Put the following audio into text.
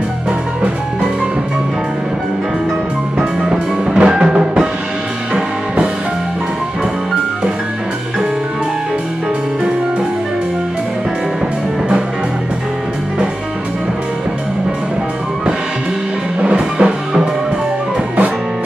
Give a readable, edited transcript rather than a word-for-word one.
(no speech)